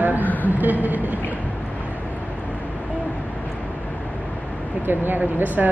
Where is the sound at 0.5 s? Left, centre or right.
Right.